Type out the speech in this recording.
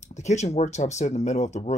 The kitchen worktop sat in the middle of the room.